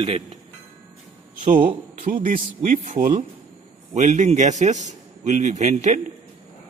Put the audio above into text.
So through this weep hole, welding gases will be vented.